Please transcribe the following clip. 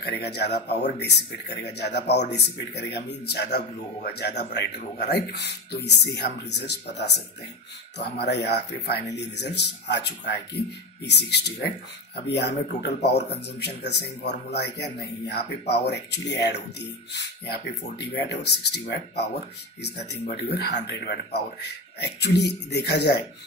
करेगा, ज़्यादा power dissipate करेगा, ज़्यादा पावर डिसिपेट करेगा मीन ज़्यादा ग्लो होगा, ज़्यादा ब्राइटर होगा, राइट। तो इससे हम रिजल्ट्स बता सकते हैं। तो हमारा यहाँ पे फाइनली रिजल्ट्स आ चुका है कि P60, right. अभी यहाँ में total power consumption का सेम फॉर्मूला है क्या? नहीं, यहाँ पे power actually add होती है। यहाँ पे 40 वैट और 60 watt power is nothing but your 100 watt power. Actually देखा जाए।